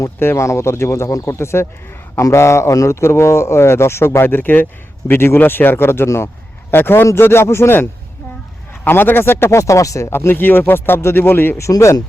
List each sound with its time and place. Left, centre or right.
0.0 s a man's voice: left
10.1 s speech: left